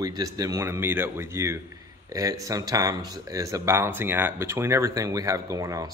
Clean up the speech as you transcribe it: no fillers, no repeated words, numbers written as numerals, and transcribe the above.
We just didn't want to meet up with you. It sometimes is a balancing act between everything we have going on.